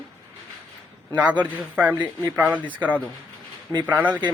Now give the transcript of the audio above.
Nagarjuna family మీ ప్రాణాలు తీసుకురాదు. మీ ప్రాణాలకి.